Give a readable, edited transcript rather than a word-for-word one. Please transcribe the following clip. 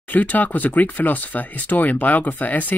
Plutarch was a Greek philosopher, historian, biographer, essayist,